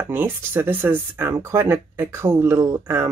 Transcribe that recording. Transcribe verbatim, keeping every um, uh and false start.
Nest. So this is um, quite an, a cool little um,